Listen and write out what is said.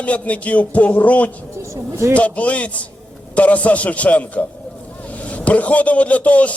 Пам'ятників по грудь, таблиць Тараса Шевченка. Приходимо для того,